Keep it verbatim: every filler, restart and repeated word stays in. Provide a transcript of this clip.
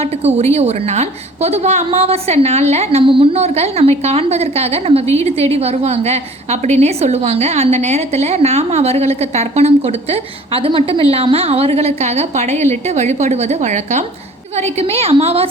வழிபாட்டுக்கு உரிய ஒரு நாள். பொதுவாக அமாவாசை நாளில் நம்ம முன்னோர்கள் நம்மை காண்பதற்காக நம்ம வீடு தேடி வருவாங்க அப்படின்னே சொல்லுவாங்க. அந்த நேரத்தில் நாம் அவர்களுக்கு தர்ப்பணம் கொடுத்து, அது மட்டும் இல்லாமல் அவர்களுக்காக படையலிட்டு வழிபடுவது வழக்கம். இது வரைக்குமே அமாவாசை.